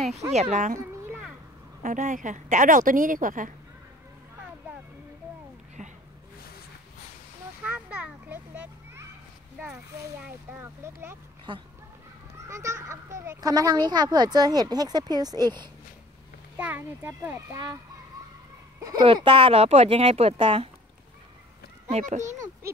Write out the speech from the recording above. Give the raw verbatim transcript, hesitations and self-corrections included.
ขี้เกียจล้าง ตัวนี้ล่ะ เอาได้ค่ะ แต่เอาดอกตัวนี้ดีกว่าค่ะ เอาดอกนี้ด้วย ค่ะ หนูชอบดอกเล็กๆ ดอกใหญ่ๆ ดอกเล็ก ค่ะ ๆมันต้องเอาตัวเล็ก เข้ามาทางนี้ค่ะเผื่อเจอเห็ด Hexapils อีก จ้าหนูจะเปิดตา เปิดตาเหรอ เปิดยังไงเปิดตาไหนเปิด เมื่อกี้หนูปิด